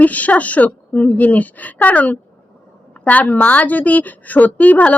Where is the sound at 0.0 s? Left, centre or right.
Left.